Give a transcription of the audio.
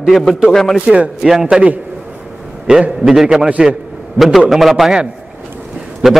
Dia bentukkan manusia yang tadi. Ya, dia jadikan manusia. Bentuk nombor 8 kan. Lepas